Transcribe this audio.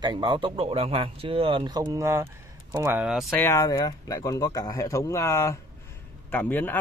Cảnh báo tốc độ đàng hoàng chứ không phải là xe này, lại còn có cả hệ thống cảm biến.